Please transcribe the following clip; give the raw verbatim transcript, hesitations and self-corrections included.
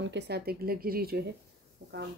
के साथ एक लग्जरी जो है वो काम।